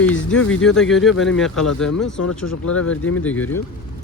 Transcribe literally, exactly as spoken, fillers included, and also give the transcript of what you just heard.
İzliyor, videoda görüyor benim yakaladığımı. Sonra çocuklara verdiğimi de görüyor.